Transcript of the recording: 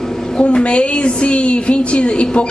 Com um mês e 20 e poucos.